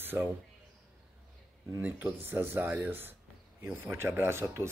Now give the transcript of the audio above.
Em todas as áreas. E um forte abraço a todos.